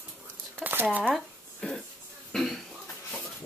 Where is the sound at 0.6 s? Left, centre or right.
Right.